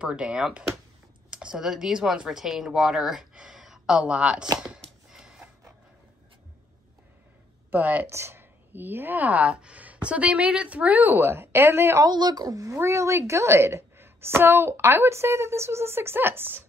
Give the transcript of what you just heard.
Damp. So these ones retained water a lot. But yeah, so they made it through and they all look really good. So I would say that this was a success.